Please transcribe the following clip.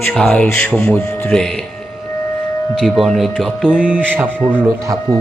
পৌঁছায় সমুদ্রে। জীবনে যতই সাফল্য থাকুক।